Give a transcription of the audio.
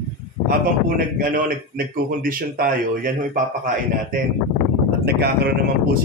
Habang po nagkukondisyon tayo, yan ho ipapakain natin. At nagkakaroon naman po.